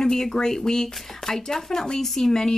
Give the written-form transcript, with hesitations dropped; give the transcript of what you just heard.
To be a great week. I definitely see many